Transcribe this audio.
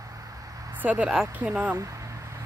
So that I can